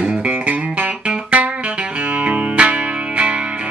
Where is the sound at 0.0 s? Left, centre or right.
Right.